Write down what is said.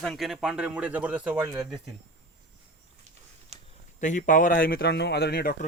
संख्येने पांढरे मुळे जबरदस्त वाढलेले दिसतील. तर ही पावर आहे मित्रांनो आदरणीय डॉक्टर.